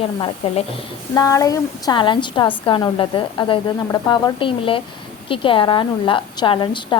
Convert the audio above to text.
മറക്കല്ലേ. നാളെയും ചാലഞ്ച് ടാസ്ക്കാണുള്ളത്. അതായത് നമ്മുടെ പവർ ടീമിലേക്ക് കയറാനുള്ള ചാലഞ്ച്.